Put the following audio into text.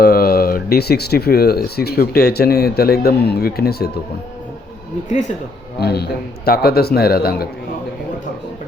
D 650 याच्याने त्याला एकदम विकनेस येतो पण. विकनेस येतो. ताकदच नाही राहत अंगात.